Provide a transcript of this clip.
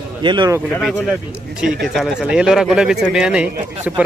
येलोरा गुलाबी. ठीक आहे, चालेल चालेल. येलोरा गुलाबीचं बियाणं आहे, सुपर.